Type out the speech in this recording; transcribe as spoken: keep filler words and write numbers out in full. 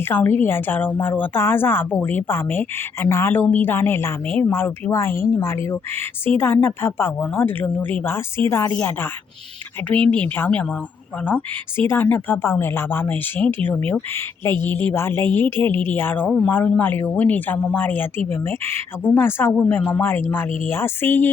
ဒီကောင်လေးတွေကကြတော့မတို့အသားစားအပိုလေးပါမယ်အနာလုံးပြီးသားနဲ့လာမယ်မတို့ပြီးသွားရင်ညီမလေးတို့ဆေးသားနှစ်ဖက်ပေါက်ပေါ့နော်ဒီလိုမျိုးလေးပါ။ဆေးသားလေးကဒါအတွင်းပြင်ပြောင်းပြန်ပေါ့ပေါ့နော်ဆေးသားနှစ်ဖက်ပေါက်နဲ့လာပါမယ်ရှင်ဒီလိုမျိုးလက်ရေးလေးပါ။လက်ရေးထဲလေးတွေကတော့မမတို့ညီမလေးတို့ဝတ်နေကျမမတွေကသိပေမဲ့အခုမှစောက်ဝတ်မဲ့မမတွေညီမလေးတွေကဆေးရေး။